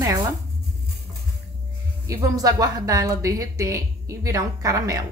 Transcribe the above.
Nela. E vamos aguardar ela derreter e virar um caramelo.